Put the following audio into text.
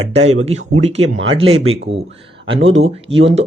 ಕಡ್ಡಾಯವಾಗಿ ಹೂಡಿಕೆ ಮಾಡಲೇಬೇಕು ಅನ್ನೋದು ಈ ಒಂದು.